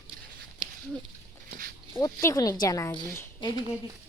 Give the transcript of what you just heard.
অতি খুনিক জানা আগে। এদিকে এদিকে।